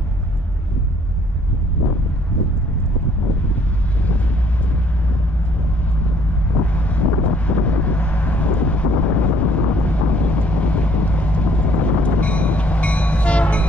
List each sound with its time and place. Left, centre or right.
3.5 s vehicle: left
6.6 s vehicle: left